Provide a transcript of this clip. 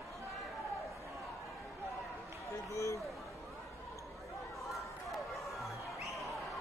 Three blue.